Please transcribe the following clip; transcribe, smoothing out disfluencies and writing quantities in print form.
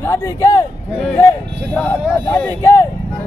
गांधी के जय, गांधी के।